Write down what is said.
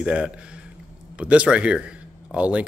that. But this right here, I'll link